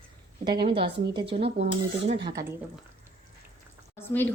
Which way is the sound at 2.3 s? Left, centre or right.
Centre.